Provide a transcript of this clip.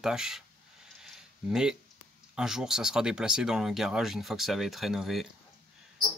Tâche. Mais un jour, ça sera déplacé dans le garage une fois que ça va être rénové.